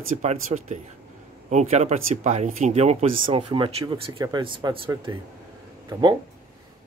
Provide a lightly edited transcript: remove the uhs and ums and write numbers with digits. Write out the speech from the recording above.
Participar de sorteio. Ou quero participar, enfim, dê uma posição afirmativa que você quer participar do sorteio. Tá bom?